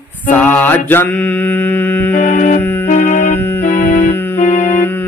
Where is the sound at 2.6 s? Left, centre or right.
Left.